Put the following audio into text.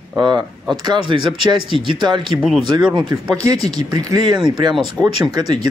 От каждой запчасти детальки будут завернуты в пакетики, приклеены прямо скотчем к этой детали.